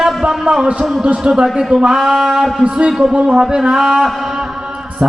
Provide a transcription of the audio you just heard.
আব্বা আম্মা অসন্তুষ্ট থাকে, তোমার কিছুই কবুল হবে না।